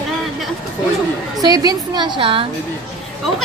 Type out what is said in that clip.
Soybeans nga siya. Okay.